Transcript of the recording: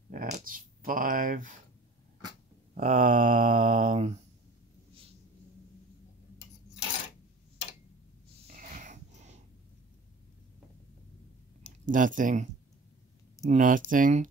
That's 5. Nothing. Nothing.